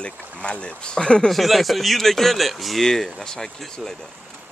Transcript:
Lick my lips. She likes when you lick your lips. Yeah, that's why I keeps it like that.